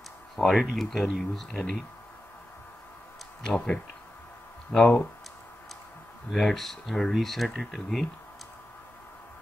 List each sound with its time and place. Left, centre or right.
0.4 s speech: centre
3.5 s speech: left
4.7 s speech: centre
6.3 s speech: centre